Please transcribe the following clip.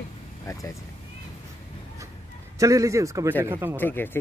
अच्छा, अच्छा। चलिए, लीजिए, उसका बैटरी खत्म हो रहा है। ठीक है, ठीक।